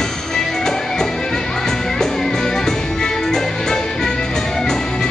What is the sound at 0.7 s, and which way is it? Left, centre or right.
Music, centre.